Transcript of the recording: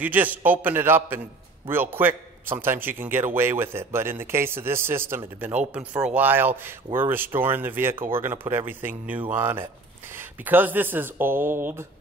You just open it up and real quick, sometimes you can get away with it. But in the case of this system, it had been open for a while. We're restoring the vehicle. We're going to put everything new on it. Because this is old